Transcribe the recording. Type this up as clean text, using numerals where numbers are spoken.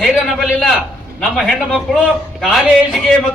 ಧೈರ್ಯ ನಮ್ಮಲ್ಲಿಲ್ಲ. ನಮ್ಮ ಹೆಣ್ಣು ಮಕ್ಕಳು ಕಾಲೇಜಿಗೆ.